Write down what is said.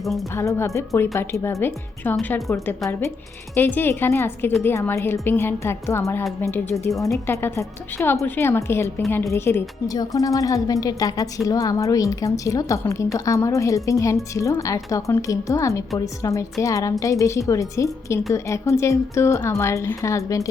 এবং ভালোভাবে পরিপাটিভাবে সংসার করতে পারবে। এই যে এখানে আজকে যদি আমার হেল্পিং হ্যান্ড থাকতো, আমার হাজব্যান্ডের যদি অনেক টাকা থাকতো, সে অবশ্যই আমাকে হেল্পিং হ্যান্ড রেখে দিত। যখন আমার হাজব্যান্ডের টাকা ছিল, আমারও ইনকাম ছিল, তখন কিন্তু আমারও হেল্পিং হ্যান্ড ছিল। আর তখন কিন্তু আমি পরিশ্রমের চেয়ে আরামটাই বেশি করেছি। কিন্তু এখন যেহেতু আমার হাজব্যান্ডের